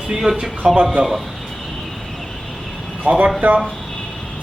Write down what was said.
Three হচ্ছে খাবার দাবার। খাবারটা।